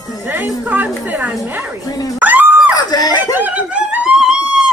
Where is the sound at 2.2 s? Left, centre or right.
Right.